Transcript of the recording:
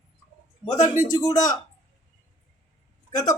మొదటి నుంచి కూడా గత